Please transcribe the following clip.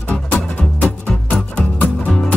(no speech)